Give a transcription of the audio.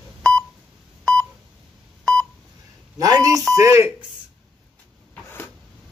96.